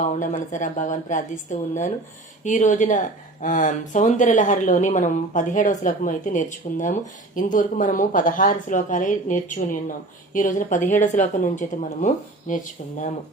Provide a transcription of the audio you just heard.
బాగుండా మనసారా భగవాన్ ప్రార్థిస్తూ ఉన్నాను. ఈ రోజున సౌందర్యలహరిలోని మనం 17వ శ్లోకం అయితే నేర్చుకుందాము. ఇంతవరకు మనము 16 శ్లోకాలే నేర్చుకుని ఉన్నాం. ఈ రోజున 17వ శ్లోకం నుంచి అయితే మనము నేర్చుకుందాము.